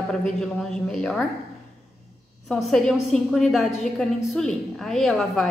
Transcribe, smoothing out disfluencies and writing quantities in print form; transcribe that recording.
Para ver de longe melhor. Seriam 5 unidades de caninsulina. Aí ela vai